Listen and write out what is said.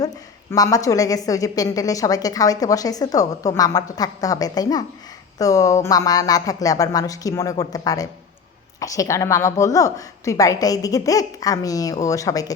মামা চলে গেছে ওই যে প্যান্ডেলে সবাইকে খাওয়াইতে বসাইছে, তো তো মামার তো থাকতে হবে, তাই না? তো মামা না থাকলে আবার মানুষ কি মনে করতে পারে। সে কারণে মামা বলল, তুই বাড়িটা এইদিকে দেখ, আমি ও সবাইকে।